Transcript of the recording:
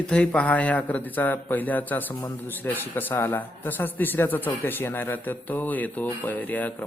इथंही पहा, ह्या आकृतीचा पहिल्याचा संबंध दुसऱ्याशी कसा आला, तसाच तिसऱ्याचा चौथ्याशी येणारा, तर तो येतो पर्याय.